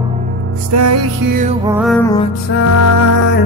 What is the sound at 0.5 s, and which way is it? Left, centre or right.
Music, right.